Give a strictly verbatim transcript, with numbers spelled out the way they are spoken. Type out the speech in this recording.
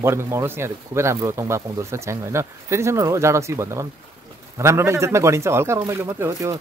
बर्मेकमा आउनुहोस्, यहाँ खुबै राम्रो तोङबा पाउँदो रहेछ छ्याङ होइन। ट्रेडिसनल हो, जाडक्सी भन्दामा पनि राम्रोमा इज्जतमै गनिन्छ, हल्का रमाइलो मात्रै हो त्यो।